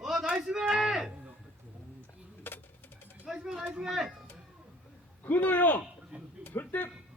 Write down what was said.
Nice man! Nice man, nice man! 근호 형 절대.